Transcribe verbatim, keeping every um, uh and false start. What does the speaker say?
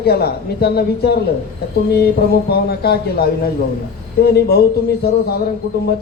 केला. मी त्यांना विचारलं का तुम्ही प्रमुख पाहुणा का केला अविनाश भाऊला? ते म्हणे, भाऊ, तुम्ही सर्वसाधारण कुटुंबात.